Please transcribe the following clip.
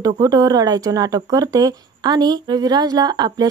खोटं रडायचं नाटक करते आणि रविराजला आपल्या.